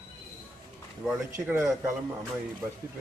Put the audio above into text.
వాళ్ళు వచ్చి ఇక్కడ కలం అమ్మ ఈ బస్తీ.